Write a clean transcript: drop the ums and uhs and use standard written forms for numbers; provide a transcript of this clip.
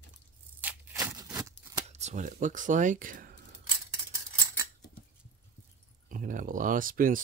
That's what it looks like. I'm gonna have a lot of spoon